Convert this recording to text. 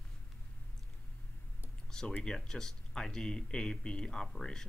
So we get just ID AB operation.